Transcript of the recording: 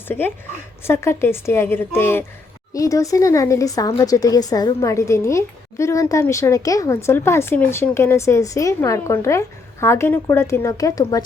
ಸಖತ್ ಟೇಸ್ಟಿಯಾಗಿರುತ್ತೆ. ಈ ದೋಸೆನ ನಾನಿಲ್ಲಿ ಸಾಂಬಾರ್ ಜೊತೆಗೆ ಸರ್ವ್ ಮಾಡಿದ್ದೀನಿ. ಇರುವಂಥ ಮಿಶ್ರಣಕ್ಕೆ ಒಂದು ಸ್ವಲ್ಪ ಹಸಿಮೆಣ್ಸಿನ್ಕಾಯಿನ ಸೇರಿಸಿ ಮಾಡಿಕೊಂಡ್ರೆ ಹಾಗೇನೂ ಕೂಡ ತಿನ್ನೋಕ್ಕೆ ತುಂಬ.